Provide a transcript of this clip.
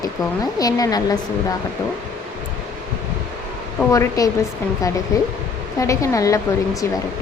எண்ணெய் நல்லா சூடாகட்டும். இப்போ 1 டேபிள் ஸ்பூன் கடுகு. கடுகு நல்லா பொரிஞ்சு வரட்டும்.